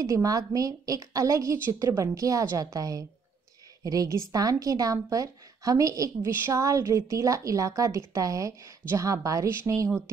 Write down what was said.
दिमाग में एक अलग ही चित्र बन के आ जाता है। रेगिस्तान के नाम पर हमें एक विशाल रेतीला इलाका दिखता है जहां बारिश नहीं होती।